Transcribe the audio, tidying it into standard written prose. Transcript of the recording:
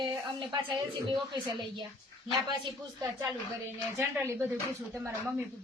અમને પાછા એલસીબી ઓફિસે લઈ ગયા. ત્યાં પાછી પૂછતાછ ચાલુ કરીને જનરલી બધું પૂછ્યું, તમારા મમ્મી.